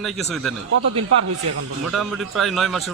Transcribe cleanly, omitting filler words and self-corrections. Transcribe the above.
নাই, কিছুই দেয় নাই। কতদিন পার হয়েছে এখন পর্যন্ত? মোটামুটি প্রায় 9 মাসের।